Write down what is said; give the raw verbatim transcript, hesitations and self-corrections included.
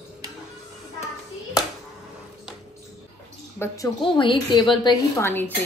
बच्चों को वहीं टेबल पर ही पानी चाहिए।